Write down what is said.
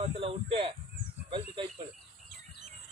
விட்டு belt tight பண்ணு.